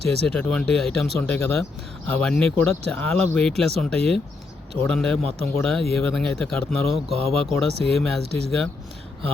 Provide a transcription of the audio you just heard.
చేసేటటువంటి ఐటమ్స్ ఉంటాయి కదా, అవన్నీ కూడా చాలా వెయిట్లెస్ ఉంటాయి. చూడండి మొత్తం కూడా ఏ విధంగా అయితే కడుతున్నారో. గోవా కూడా same as it ఈస్గా.